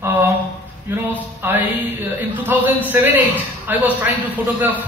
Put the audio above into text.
You know, in 2007-8, I was trying to photograph